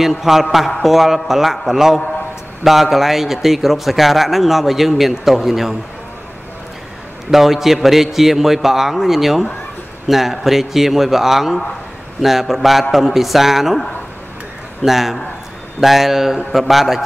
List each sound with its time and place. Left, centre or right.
0.0 s a man's voice: centre
7.2 s a man's voice: centre
14.8 s a man's voice: centre